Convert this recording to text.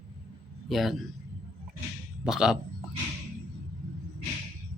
Yan. Backup.